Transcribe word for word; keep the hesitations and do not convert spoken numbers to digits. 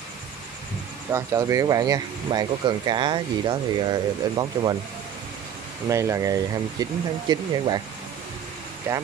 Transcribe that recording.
Rồi, chào tạm biệt các bạn nha. Các bạn có cần cá gì đó thì inbox cho mình. Hôm nay là ngày hai mươi chín tháng chín nha các bạn. Cá.